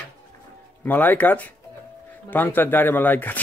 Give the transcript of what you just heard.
Malaikat. Pantai dari malaikat.